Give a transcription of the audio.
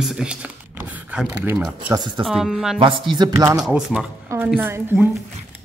Ist echt kein Problem mehr. Das ist das Ding. Mann. Was diese Plane ausmacht, ist Oh nein.